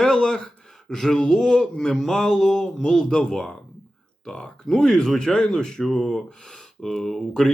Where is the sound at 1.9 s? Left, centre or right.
Centre.